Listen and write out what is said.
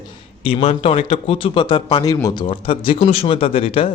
ইমানটা অনেকটা কচু পাতার পানির মতো, অর্থাৎ যে কোনো সময় তাদের এটা